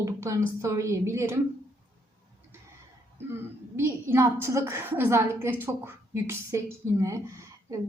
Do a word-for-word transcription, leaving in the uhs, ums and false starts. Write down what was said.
Olduklarını söyleyebilirim. Bir inatçılık özellikle çok yüksek yine.